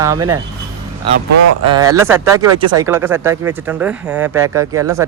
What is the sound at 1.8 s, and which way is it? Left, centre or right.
A man's voice, centre.